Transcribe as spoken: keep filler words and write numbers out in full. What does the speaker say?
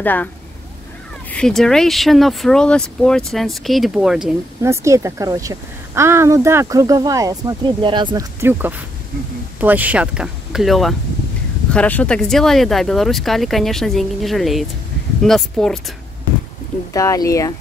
Да. Federation of Roller Sports and Skateboarding. На скейтах, короче. А, ну да, круговая. Смотри, для разных трюков. Площадка. Клево. Хорошо так сделали, да. Беларуськалий, конечно, деньги не жалеет. На спорт. Далее.